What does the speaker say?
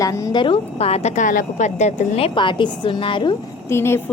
అందరూ పాతకాలపు పద్ధతులనే పాటిస్తున్నారు. తినే.